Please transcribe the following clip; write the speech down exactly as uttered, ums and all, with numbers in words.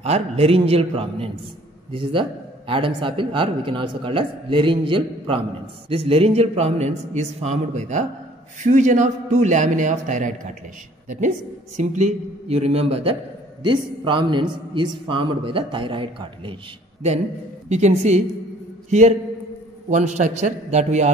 Or laryngeal prominence. This is the Adam's apple, or we can also call as laryngeal prominence. This laryngeal prominence is formed by the fusion of two laminae of thyroid cartilage. That means simply you remember that this prominence is formed by the thyroid cartilage. Then you can see here one structure that we